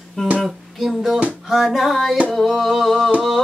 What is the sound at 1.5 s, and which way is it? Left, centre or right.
Music, centre.